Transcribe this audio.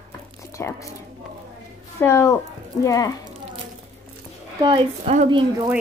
It's a text. So, yeah. Guys, I hope you enjoyed.